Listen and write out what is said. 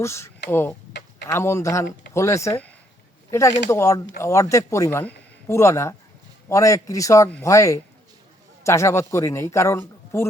ও আমন ধান ফলেছে। এটা কিন্তু অর্ধেক পরিমাণ, পুরো না। অনেক কৃষক ভয়ে চাষাবাদ করি নেই, কারণ পূর্বে।